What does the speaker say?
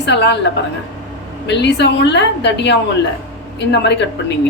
மெல்லிசாலாம் இல்லை பாருங்கள், மெல்லிசாவும் இல்லை தடியாகவும் இல்லை, இந்த மாதிரி கட் பண்ணிங்க.